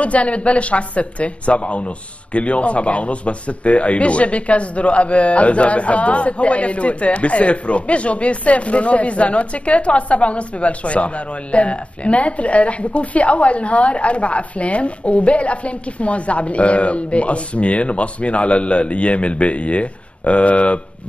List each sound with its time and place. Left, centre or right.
0.0 s a man's voice: left